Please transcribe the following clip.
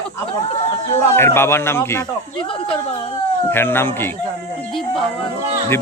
এর বাবার নাম কি? দীপঙ্কর বাওয়াল। এর নাম কি? দীপ বাওয়াল। দীপ।